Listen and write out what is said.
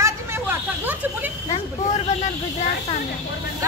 राज्य में हुआ था? जोर से बोलिए। मैम पोरबंदर गुजरात में।